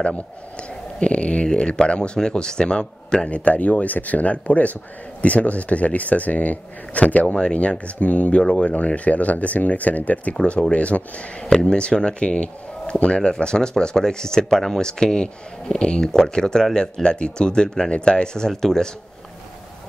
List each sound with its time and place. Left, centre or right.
0.0 s speech: centre
3.3 s speech: left
10.3 s speech: centre